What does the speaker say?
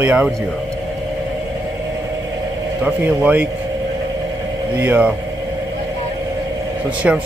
Out here. Definitely like the Sunshine.